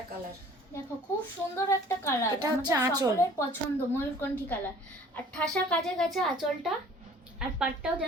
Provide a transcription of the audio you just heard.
Colour. দেখো, খুব সুন্দর একটা কালার। এটা হচ্ছে আঁচল। সকলের পছন্দ ময়ূরকণ্ঠী কালার। আর ঠাসা কাজে গেছে আঁচলটা, আর পাটটাও।